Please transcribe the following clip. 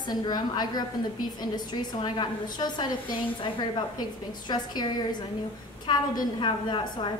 Syndrome. I grew up in the beef industry, so when I got into the show side of things, I heard about pigs being stress carriers. I knew cattle didn't have that, so I